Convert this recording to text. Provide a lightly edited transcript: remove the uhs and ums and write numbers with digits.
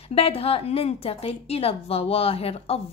بعدها ننتقل إلى الظواهر.